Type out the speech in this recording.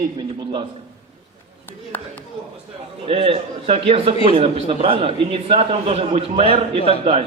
Мені, будь ласка. Так як в законі написано, правильно? Ініціатором должен бути мер і так далі.